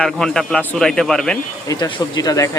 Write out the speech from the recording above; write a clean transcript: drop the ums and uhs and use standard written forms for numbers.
4 ঘন্টা প্লাস উড়াইতে পারবেন। এটা সবজিটা দেখাই।